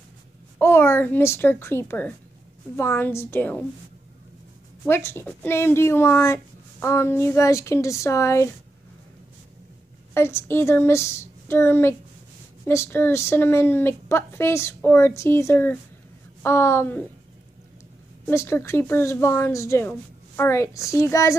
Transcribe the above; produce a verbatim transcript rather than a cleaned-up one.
Or Mister Creeper Von's Doom. Which name do you want? Um, you guys can decide. It's either Mister Mc, Mister Cinnamon McButtface, or it's either um, Mister Creeper's Von's Doom. Alright, see you guys.